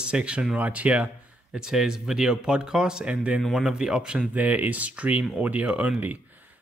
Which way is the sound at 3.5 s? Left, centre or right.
Centre.